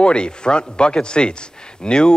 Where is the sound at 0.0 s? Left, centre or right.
Left.